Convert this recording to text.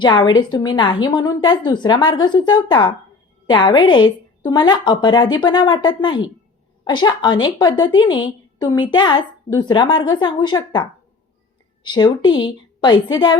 ज्यावेळेस तुम्ही नाही म्हणून त्यास दुसरा मार्ग सुचवता, त्यावेळेस तुम्हाला अपराधीपणा वाटत नाही. अशा अनेक पद्धतीने तुम्ही त्यास दुसरा मार्ग सांगू शकता. शेवटी पैसे द्यावे.